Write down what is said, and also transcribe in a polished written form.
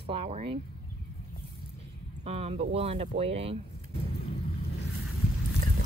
Flowering. But we'll end up waiting.